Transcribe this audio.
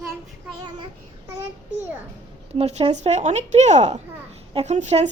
French fry আমার অনেক প্রিয়। তোমার ফ্রেঞ্চ ফ্রাই অনেক প্রিয়? হ্যাঁ। এখন ফ্রেঞ্চ।